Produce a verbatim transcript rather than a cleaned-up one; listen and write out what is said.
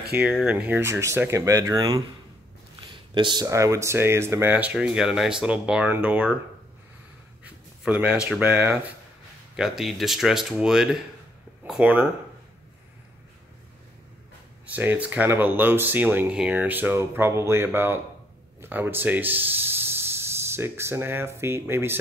Here, and here's your second bedroom. This, I would say, is the master. You got a nice little barn door for the master bath. Got the distressed wood corner. Say it's kind of a low ceiling here, so probably about, I would say, six and a half feet, maybe seven.